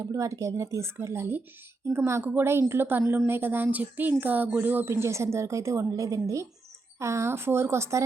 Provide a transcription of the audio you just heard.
వాటికి ఏదైనా తీసుకువెళ్ళాలి. ఇంకా మాకు కూడా ఇంట్లో పనులు ఉన్నాయి కదా అని చెప్పి ఇంకా గుడి ఓపెన్ చేసేంత వరకు అయితే ఉండలేదండి. 4కి వస్తారు.